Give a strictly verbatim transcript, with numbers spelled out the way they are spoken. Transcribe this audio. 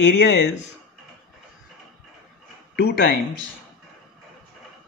Area is two times.